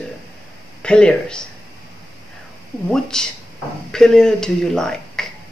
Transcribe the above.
Players. Which player do you like?